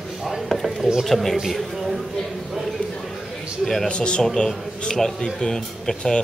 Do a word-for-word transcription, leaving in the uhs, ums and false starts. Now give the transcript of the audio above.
Porter maybe. Yeah, that's a sort of slightly burnt, bitter.